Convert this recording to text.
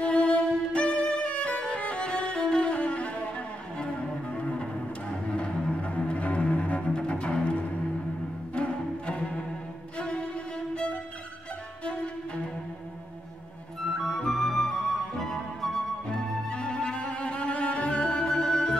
(no speech)